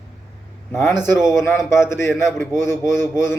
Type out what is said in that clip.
நானும் சார் ஒவ்வொரு நாளும் பார்த்துட்டு என்ன இப்படி போகுது போகுது போகுதுன்னு.